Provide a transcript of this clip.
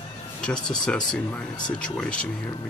Just assessing my situation here.